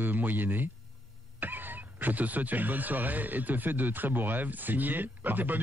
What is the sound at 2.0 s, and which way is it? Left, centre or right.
A man's voice, right.